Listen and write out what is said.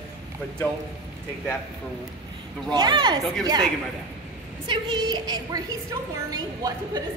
But don't take that for the wrong. Yes, don't get mistaken by that. So he's still learning what to put his